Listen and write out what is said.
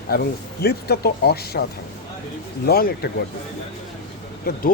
এবং স্লিভসটা তো অসাধারণ, লং একটা গর্জিয়াস। একটা।